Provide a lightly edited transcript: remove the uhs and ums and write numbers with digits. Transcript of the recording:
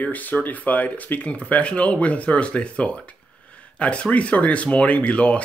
Certified speaking professional with a Thursday thought. At 3:30 this morning, we lost